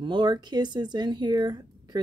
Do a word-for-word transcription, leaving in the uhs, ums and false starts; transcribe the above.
More kisses in here.